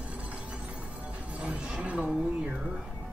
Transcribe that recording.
One chandelier.